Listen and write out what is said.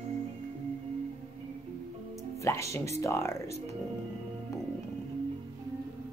Flashing stars. Boom, boom.